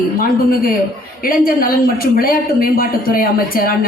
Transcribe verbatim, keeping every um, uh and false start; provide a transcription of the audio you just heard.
மாண்புமிகு இளைஞர் நலன் மற்றும் விளையாட்டு மேம்பாட்டுத்துறை அமைச்சர் அண்ணன்.